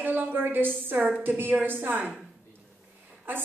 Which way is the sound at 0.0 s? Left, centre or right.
Right.